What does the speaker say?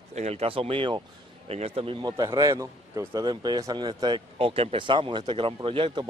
En el caso mío, en este mismo terreno que ustedes empiezan o que empezamos este gran proyecto.